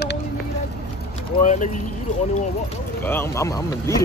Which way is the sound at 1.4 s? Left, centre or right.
Left.